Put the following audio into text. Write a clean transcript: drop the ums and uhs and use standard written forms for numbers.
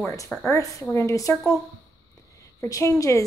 Words for earth, we're going to do a circle. For changes,